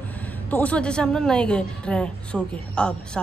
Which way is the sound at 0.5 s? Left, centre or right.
Centre.